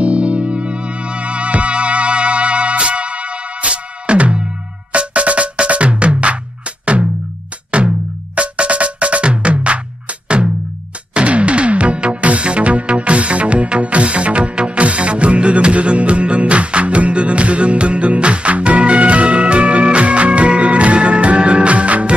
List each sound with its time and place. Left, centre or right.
0.0 s music: right